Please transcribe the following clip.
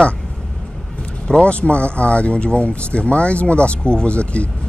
Próxima à área onde vamos ter mais uma das curvas aqui.